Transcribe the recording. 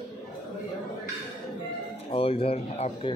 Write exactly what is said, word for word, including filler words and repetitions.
और इधर आपके।